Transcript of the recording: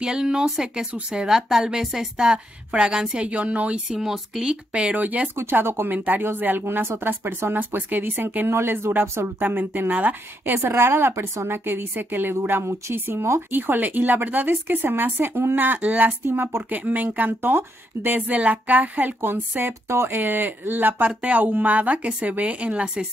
piel. No sé qué suceda, tal vez esta fragancia y yo no hicimos clic, pero ya he escuchado comentarios de algunas otras personas pues que dicen que no les dura absolutamente nada. Es rara la persona que dice que le dura muchísimo. Híjole, y la verdad es que se me hace una lástima porque me encantó desde la caja, el concepto, la parte ahumada que se ve en las